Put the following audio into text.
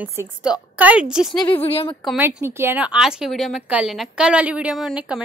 6। तो कल जिसने भी वीडियो में कमेंट नहीं किया है ना, आज के वीडियो में कर लेना। कल वाली वीडियो में उन्होंने कमेंट।